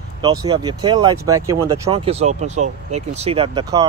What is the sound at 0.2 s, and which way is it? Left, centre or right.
Speech, centre.